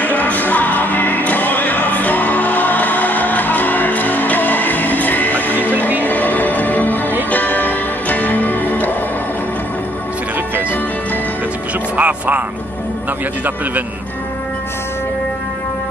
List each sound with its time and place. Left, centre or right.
0.0 s music: left
12.0 s music: right